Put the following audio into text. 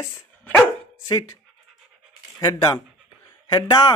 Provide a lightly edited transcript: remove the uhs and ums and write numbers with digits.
Sit. Head down. Head down.